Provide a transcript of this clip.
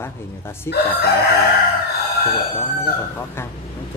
Thì người ta siết chặt lại thì khu vực đó nó rất là khó khăn.